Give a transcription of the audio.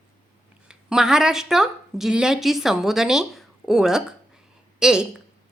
महाराष्ट्र जिल्ह्याची संबोधने ओळख. 1.